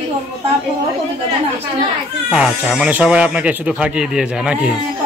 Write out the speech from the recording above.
আচ্ছা, মানে সবাই আপনাকে শুধু ফাঁকিয়ে দিয়ে যায় নাকি?